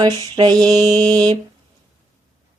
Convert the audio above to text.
आश्रये।